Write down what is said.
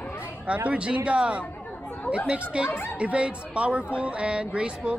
Through Ginga, it makes kicks, evades powerful and graceful.